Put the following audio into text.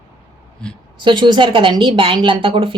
So చూసారు కదండి, bangle అంతా కూడా.